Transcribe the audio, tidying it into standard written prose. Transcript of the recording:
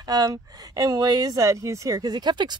In ways that he's here, because he kept